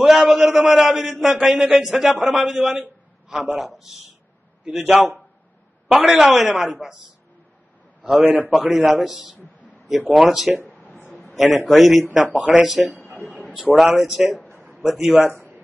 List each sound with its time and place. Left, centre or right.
0.0 s a man's voice: centre
8.2 s a man's voice: right
8.5 s a man's voice: centre
12.4 s speech: right
12.6 s a man's voice: centre